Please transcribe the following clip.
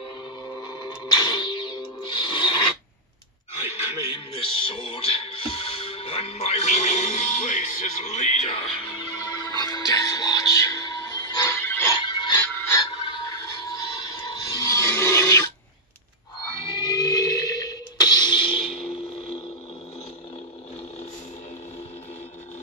I claim this sword and my rightful place as leader of Death Watch.